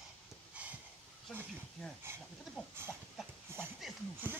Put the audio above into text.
Change de pied. Tiens, là, fais des ponts. Ta, ta, ta vitesse, nous.